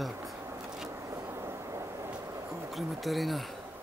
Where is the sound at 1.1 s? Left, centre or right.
Right.